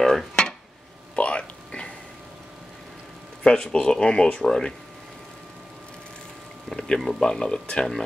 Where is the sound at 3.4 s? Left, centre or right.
Left.